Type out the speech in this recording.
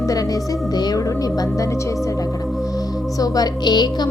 అనేసి దేవుడు నిబంధన చేశాడు అక్కడ. సో వారు ఏకం.